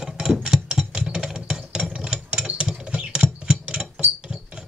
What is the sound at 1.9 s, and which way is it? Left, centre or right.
Ratchet, centre.